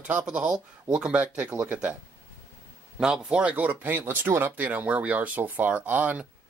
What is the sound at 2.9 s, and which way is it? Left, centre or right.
Speech, centre.